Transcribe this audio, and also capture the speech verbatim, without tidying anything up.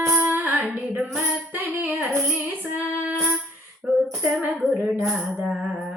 ஆண்டிடும் அத்தனே அருள்நேசா, உத்தம குருநாதா.